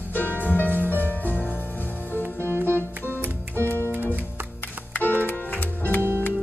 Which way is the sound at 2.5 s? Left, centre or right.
Right.